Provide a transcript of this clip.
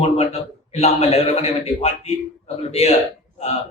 வேண்டும். எல்லாம் வல்ல இறைவனை வேண்டி வாழ்த்தி எங்களுடைய.